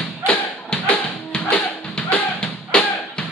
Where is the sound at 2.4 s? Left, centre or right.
Left.